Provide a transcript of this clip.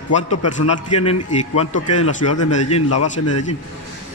¿Cuánto personal tienen y cuánto queda en la ciudad de Medellín, la base de Medellín?